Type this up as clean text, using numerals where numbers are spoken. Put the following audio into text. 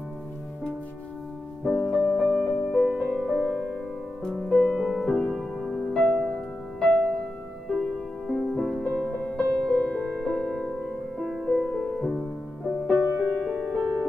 (no speech)